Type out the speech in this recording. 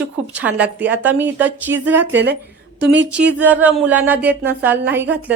खूप छान लागते. आता मी इथं चीज घातलेलं आहे. तुम्ही चीज जर मुलांना देत नसाल, नाही घातलं.